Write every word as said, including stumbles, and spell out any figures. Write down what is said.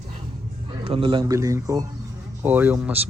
Ito na lang bilhin ko. O yung mas.